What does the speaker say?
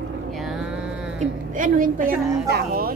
Yan. Anuhin pa yan ng dahon.